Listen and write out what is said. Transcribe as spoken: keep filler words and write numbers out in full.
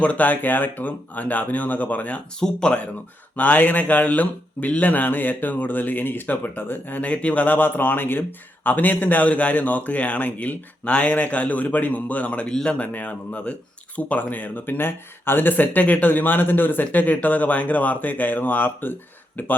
കൊടുത്ത ആ ക്യാരക്ടറും അതിന്റെ അഭിനയം എന്നൊക്കെ പറഞ്ഞാൽ സൂപ്പറായിരുന്നു. നായകനെക്കാളിലും വില്ലനാണ് ഏറ്റവും കൂടുതൽ എനിക്കിഷ്ടപ്പെട്ടത്. നെഗറ്റീവ് കഥാപാത്രമാണെങ്കിലും അഭിനയത്തിന്റെ ആ ഒരു കാര്യം നോക്കുകയാണെങ്കിൽ നായകനെക്കാളിലും ഒരുപടി മുമ്പ് നമ്മുടെ വില്ലൻ തന്നെയാണ് നിന്നത്. സൂപ്പർ അഭിനയമായിരുന്നു. പിന്നെ അതിന്റെ സെറ്റൊക്കെ ഇട്ടത്, വിമാനത്തിന്റെ ഒരു സെറ്റൊക്കെ ഇട്ടതൊക്കെ ഭയങ്കര വാർത്തയൊക്കെ ആയിരുന്നു. ആർട്ട്.